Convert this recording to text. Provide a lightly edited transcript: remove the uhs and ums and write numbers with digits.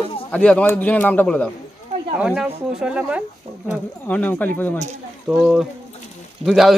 আর দিদা, তোমাদের দুজনের নামটা বলে দাও। আমার নাম কৌশল্যা মাল। আমার নাম কালীপদ মাল। তো দুই দাদা।